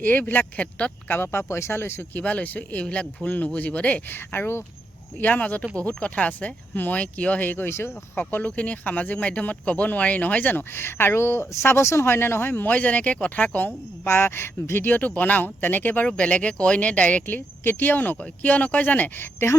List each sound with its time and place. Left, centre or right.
0.0 s speech: left
1.1 s speech: left
2.1 s speech: left
2.8 s speech: left
4.1 s speech: left
5.2 s speech: left
10.8 s speech: left
12.6 s speech: left
13.7 s speech: left
16.0 s speech: left
17.2 s speech: left
19.4 s speech: left